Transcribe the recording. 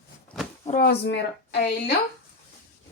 Розмір L.